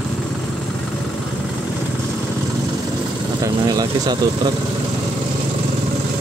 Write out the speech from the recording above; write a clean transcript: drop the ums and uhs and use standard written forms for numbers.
Ada naik lagi satu truk.